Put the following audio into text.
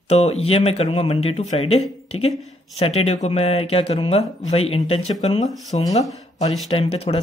तो ये मैं करूँगा Monday to Friday, ठीक है। सैटरडे को मैं क्या करूँगा, वही इंटर्नशिप करूँगा, सोऊंगा और इस टाइम पे थोड़ा।